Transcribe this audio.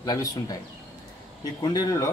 లభిస్తుంటాయి. ఈ కుండీలలో.